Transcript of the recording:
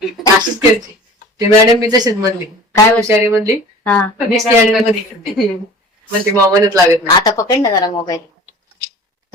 अशीच करते. ते मॅडम बी तशीच म्हणली, काय हुशारी म्हणली. नुसती मध्ये करते म्हणते, मामानच लागत नाही. आता पकड ना जरा मोबाईल.